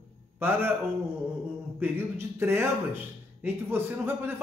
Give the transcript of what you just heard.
para um período de trevas em que você não vai poder